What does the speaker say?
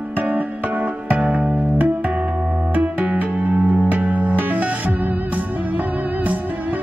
(no speech)